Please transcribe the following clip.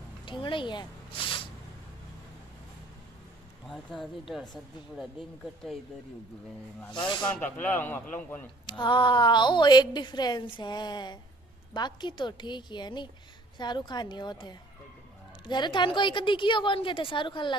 ठिंगणो ही है। मारे तो आज डर सर्दी पड़ा, दिन कट्टा ही दोरी होगी भाई। शाहरुख खान तो हकला हूँ, हकला हूँ कोनी। हाँ, वो एक डिफरेंस है, बाकी तो ठीक ही है नी। शाहरुख खान ही होते। घरे थान कोई कदी कियो कोनी के थे शाहरुख खान।